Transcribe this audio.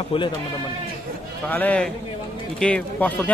Boleh, teman-teman. Soalnya iki posturnya.